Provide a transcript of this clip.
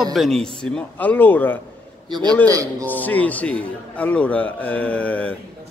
Benissimo, allora io mi attengo. Sì, allora.